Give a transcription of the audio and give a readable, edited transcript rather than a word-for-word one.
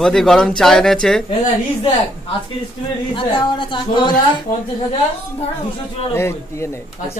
বৌদি গরম চা এনেছে। রিচ দেখ, আজকের স্ট্রিমের রিচ দেখ, 16,50,294। এই দিয়ে নে। আচ্ছা।